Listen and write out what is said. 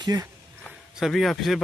देखिए सभी ऑफिसें।